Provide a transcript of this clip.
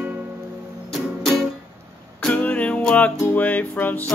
Couldn't walk away from